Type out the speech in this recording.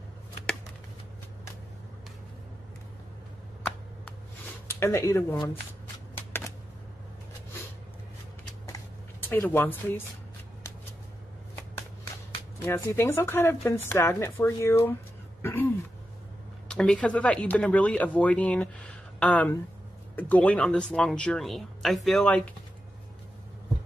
And the Eight of Wands. Eight of Wands, please. Yeah, see, things have kind of been stagnant for you. And because of that, you've been really avoiding going on this long journey. I feel like